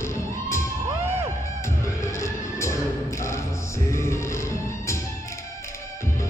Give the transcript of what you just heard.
What do I see?